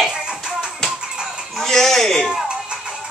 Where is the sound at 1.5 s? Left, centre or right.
Centre.